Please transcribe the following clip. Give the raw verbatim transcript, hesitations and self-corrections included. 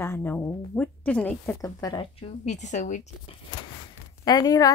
ነው። ውድና የተከበራችሁ ቤተሰቦች እኔ።